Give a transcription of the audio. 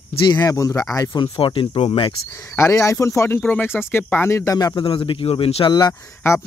জি হ্যাঁ বন্ধুরা, iPhone 14 Pro Max। আর এই iPhone 14 Pro Max আজকে পানির দামে আপনাদের মাঝে বিক্রি করবো ইনশাল্লাহ।